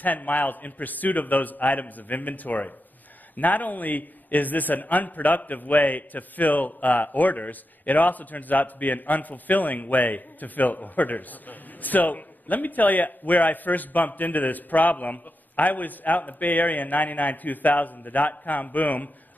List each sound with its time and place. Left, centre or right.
0.0 s a man's voice: left